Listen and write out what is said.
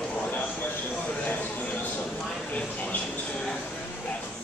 Without question, has given us some attention to.